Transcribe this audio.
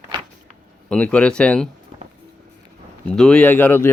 উনি করেছেন 2/11।